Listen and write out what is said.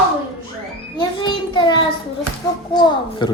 Вже. Мені вже інтересно, розпаковуй.